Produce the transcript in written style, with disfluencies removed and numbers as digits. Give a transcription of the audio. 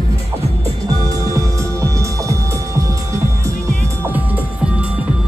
(no speech)